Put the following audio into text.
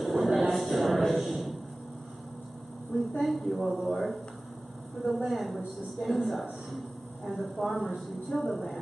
For the next generation. We thank you, O Lord, for the land which sustains us and the farmers who till the land.